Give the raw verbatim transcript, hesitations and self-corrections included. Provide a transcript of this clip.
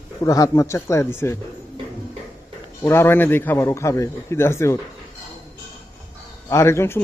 পুরো হাত মাত চাকলায় দিছে। ওরা আরো এনে দিই খাবার, ও খাবে, খিদে আছে ওর। আর একজন।